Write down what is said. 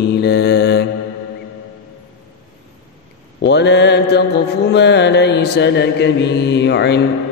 ولا تقف ما ليس لك به علم.